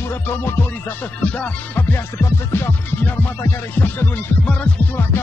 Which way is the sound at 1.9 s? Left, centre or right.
Left.